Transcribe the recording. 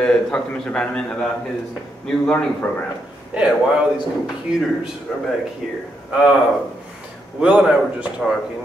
Talk to Mr. Vanneman about his new learning program. Yeah, why all these computers are back here. Will and I were just talking.